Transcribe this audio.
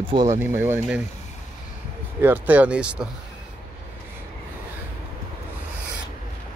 Volan imaju oni meni. I Arteon isto.